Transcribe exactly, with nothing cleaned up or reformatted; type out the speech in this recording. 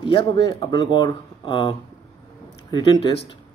ইয়াৰ বাবে আপোনালোকৰ written test.